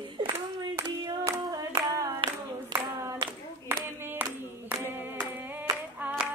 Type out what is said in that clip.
तुम जियो हजारों साल, ये मेरी है।